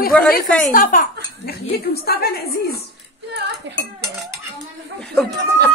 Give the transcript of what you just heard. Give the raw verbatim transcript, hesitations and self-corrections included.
بوعريفين. مصطفى، يخليك مصطفى العزيز.